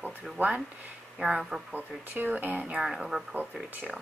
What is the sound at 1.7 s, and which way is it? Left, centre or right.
Speech, right.